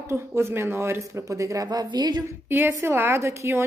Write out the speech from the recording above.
Os menores para poder gravar vídeo. E esse lado aqui onde